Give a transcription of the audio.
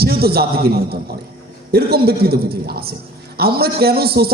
সেও তো জাতিকে নিয়ন্ত্রণ করে। এরকম ব্যক্তি তো পৃথিবীতে আছে। আমরা কেন?